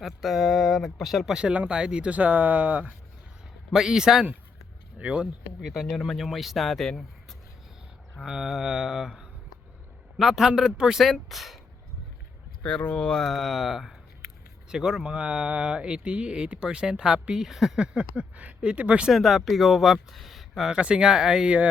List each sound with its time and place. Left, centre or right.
0.0 s speech: centre
3.7 s speech: centre
5.5 s speech: centre
12.6 s speech: centre
19.1 s speech: centre
20.7 s speech: centre